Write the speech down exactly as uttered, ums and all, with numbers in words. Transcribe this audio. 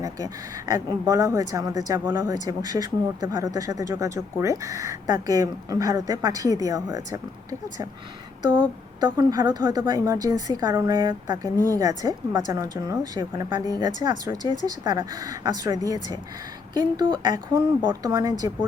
হাসিনাকে এক বলা হয়েছে, আমাদের যা বলা হয়েছে, এবং শেষ মুহূর্তে ভারতের সাথে যোগাযোগ করে তাকে ভারতে পাঠিয়ে দেওয়া হয়েছে, ঠিক আছে। তো তখন ভারত হয়তো বা ইমার্জেন্সি কারণে তাকে নিয়ে গেছে বাঁচানোর জন্য, সে ওখানে পালিয়ে গেছে, আশ্রয় চেয়েছে, সে তারা আশ্রয় দিয়েছে। কিন্তু এখন বর্তমানে যে।